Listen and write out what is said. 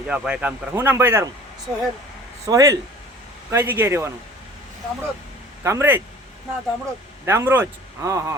જો ભાઈ કામ કરે. શું નામ ભાઈ તારું? સોહેલ. સોહિલ. કઈ જગ્યાએ રહેવાનું? ધામડોદ. કામરેજ? ના, ધામડોદ. ડામરોજ. હા.